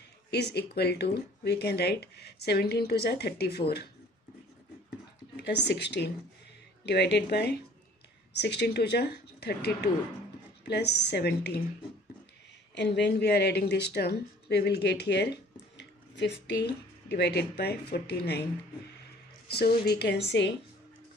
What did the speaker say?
Is equal to, we can write 17 to the 34 plus 16 divided by 16 to the 32 plus 17. And when we are adding this term, we will get here 50 divided by 49. So we can say